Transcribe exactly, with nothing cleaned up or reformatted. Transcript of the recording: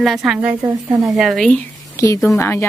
मला सांगायचं असतं ना ज्यावेळी की तुम म्हणजे.